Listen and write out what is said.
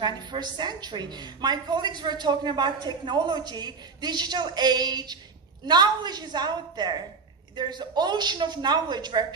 21st century. My colleagues were talking about technology, digital age, knowledge is out there. There's an ocean of knowledge where